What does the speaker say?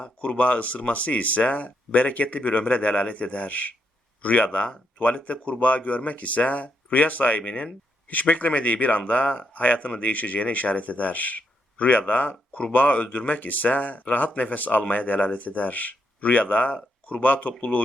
kurbağa ısırması ise bereketli bir ömre delalet eder. Rüyada tuvalette kurbağa görmek ise rüya sahibinin hiç beklemediği bir anda hayatının değişeceğine işaret eder. Rüyada kurbağa öldürmek ise rahat nefes almaya delalet eder. Rüyada kurbağa topluluğu